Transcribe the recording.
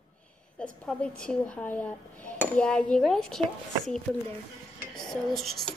That's probably too high up. Yeah, you guys can't see from there. So let's just.